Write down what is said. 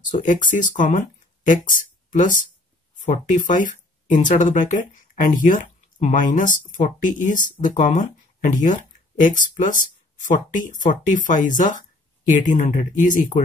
So x is common, x plus 45 inside of the bracket, and here minus 40 is the common, and here x plus 40, 45 is 1800 is equal.